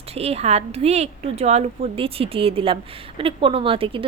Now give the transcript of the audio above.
এই হাত ধুয়ে একটু জল উপর দিয়ে ছিটিয়ে দিলাম, মানে কোনো মতে। কিন্তু।